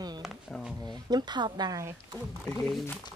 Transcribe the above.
អូ ខ្ញុំថប់ដែរ។ និយាយ។